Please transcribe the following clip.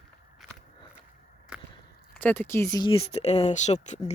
Це такий з'їзд, щоб